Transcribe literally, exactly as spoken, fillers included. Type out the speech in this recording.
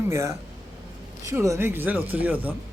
Ya. Şurada ne güzel oturuyordun.